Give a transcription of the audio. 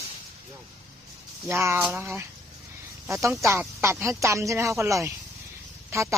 ยาวนะคะ เราต้องจัดตัดให้จำใช่ไหมคะคนลอย ถ้าตัด